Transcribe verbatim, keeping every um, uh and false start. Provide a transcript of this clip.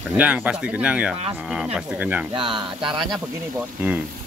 Kenyang, pasti kenyang ya. Ah, Pasti kenyang, Bos. pasti Kenyang. Ya, caranya begini, Bos. Hmm.